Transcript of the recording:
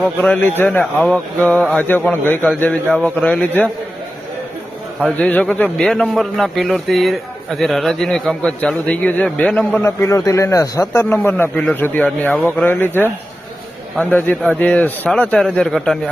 આવક રહેલી છે અને આવક આજે પણ ગઈકાલ જેવી જ આવક રહેલી છે. હાલ જોઈ શકો છો, 2 નંબરના પિલોરથી આજે હરાજીનું કામકાજ ચાલુ થઈ ગયું છે. 2 નંબરના પિલોરથી લઈને 17 નંબરના પિલોર સુધી આજની આવક રહેલી છે. અંદાજિત આજે 4500 કટ્ટાની.